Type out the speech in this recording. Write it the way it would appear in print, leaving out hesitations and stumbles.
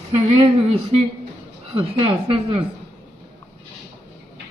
सगळ्याच गोष्टी आपल्या हातात नसतात.